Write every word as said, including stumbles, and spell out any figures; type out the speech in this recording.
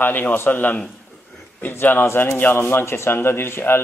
Aleyhi və səlləm bir cənazənin yanından keçəndə deyir ki,